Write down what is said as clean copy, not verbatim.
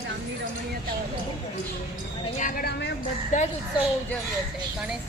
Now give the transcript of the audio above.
ગામની રમણીયતા વધારે. અહીંયા આગળ અમે બધા જ ઉત્સવો ઉજવીએ છીએ. ગણેશ.